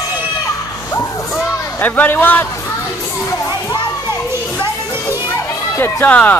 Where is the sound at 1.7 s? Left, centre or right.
Left.